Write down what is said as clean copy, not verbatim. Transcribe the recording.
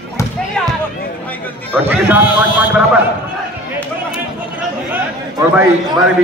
और इसी के साथ 5-5 बराबर। और भाई हमारे।